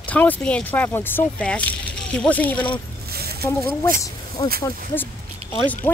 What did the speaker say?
Thomas began traveling so fast he wasn't even on the little west on his.